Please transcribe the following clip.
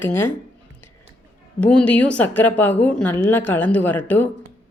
பூந்தியும் சர்க்கரை பாகும் நல்லா கலந்து வரட்டும்.